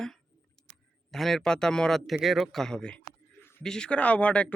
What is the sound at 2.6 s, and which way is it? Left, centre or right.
Speech, centre.